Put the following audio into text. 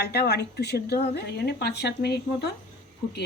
ডালটাও আরেকটু সেদ্ধ হবে, ওই জন্য 5-7 মিনিট মতন ফুটিয়ে।